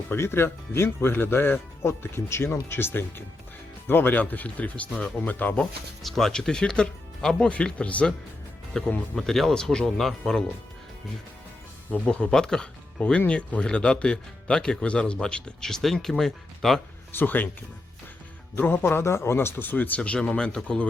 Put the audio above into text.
Повітря, він виглядає от таким чином чистеньким. Два варіанти фільтрів існує у Metabo: складчатий фільтр або фільтр з такого матеріалу, схожого на поролон. В обох випадках повинні виглядати так, як ви зараз бачите, чистенькими та сухенькими. Друга порада, вона стосується вже моменту, коли ви